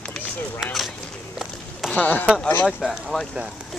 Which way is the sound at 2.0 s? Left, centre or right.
Left.